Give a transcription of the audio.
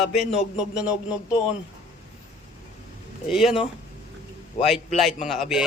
Grabe, nognog na nognog to on. Ayan oh. White flight mga kabiyahe.